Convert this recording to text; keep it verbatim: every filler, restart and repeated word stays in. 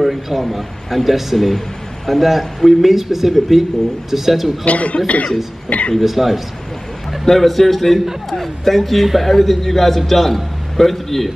In karma and destiny, and that we meet specific people to settle karmic differences from previous lives. No, but seriously, thank you for everything you guys have done, both of you.